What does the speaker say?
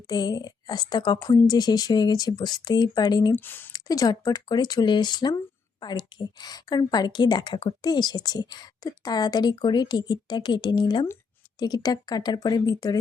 রাস্তা কখন যে শেষ হয়ে গেছে বুঝতেই পারিনি। তো ঝটপট করে চলে এসলাম পার্কে, কারণ পার্কে দেখা করতে এসেছি। তো তাড়াতাড়ি করে টিকিটটা কেটে নিলাম। টিকিটটা কাটার পরে ভিতরে।